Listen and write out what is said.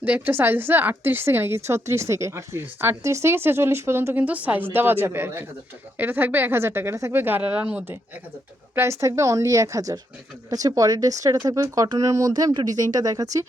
একটা সাইজ আছে 38 থেকে নাকি 36 থেকে? 38 থেকে। 38 থেকে 46 পর্যন্ত কিন্তু সাইজ দেওয়া যাবে আর কি। 1000 টাকা। এটা থাকবে 1000 টাকা। এটা থাকবে গারারার মধ্যে। 1000 টাকা। প্রাইস থাকবে অনলি 1000। 1000। এটা হচ্ছে পরের ড্রেসটা, এটা থাকবে কটনের মধ্যে। আমি একটু ডিজাইনটা দেখাচ্ছি।